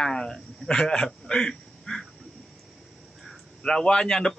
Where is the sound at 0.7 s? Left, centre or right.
Centre.